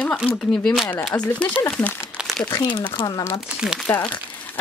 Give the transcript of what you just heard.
המגניבים האלה. אז לפני שאנחנו פותחים, נכון, אמרתי שנפתח.